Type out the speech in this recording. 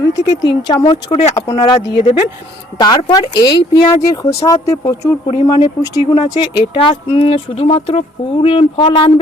2 থেকে 3 চামচ করে আপনারা দিয়ে দেবেন। তারপর এই পেঁয়াজের খোসাতে প্রচুর পরিমাণে পুষ্টিগুণ আছে। এটা শুধুমাত্র ফুল ফল আনবে।